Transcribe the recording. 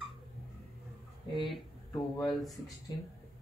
8, 12, 16.